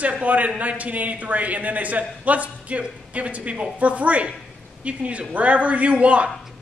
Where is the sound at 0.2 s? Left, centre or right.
Right.